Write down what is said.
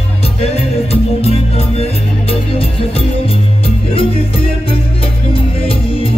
Eres tú completamente mi obsesión. Quiero que siempre estés conmigo.